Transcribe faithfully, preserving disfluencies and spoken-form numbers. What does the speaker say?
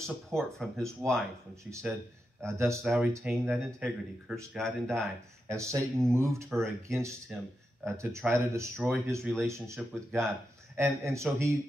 Support from his wife when she said, uh, dost thou retain thine integrity? Curse God and die. As Satan moved her against him uh, to try to destroy his relationship with God. And, and so he